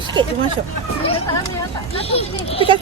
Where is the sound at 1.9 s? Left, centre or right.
Centre.